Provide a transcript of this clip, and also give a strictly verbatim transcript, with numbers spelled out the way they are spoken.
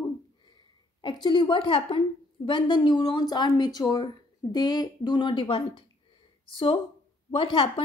Actually, what happened when the neurons are mature, they do not divide. So what happened?